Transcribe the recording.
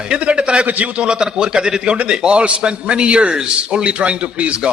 ఎందుకంటే తన యొక్క జీవితంలో తన కోరిక అదే రీతిగా ఉండింది. Paul spent many years only trying to please God.